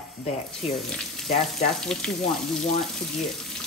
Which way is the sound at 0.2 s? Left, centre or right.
Left.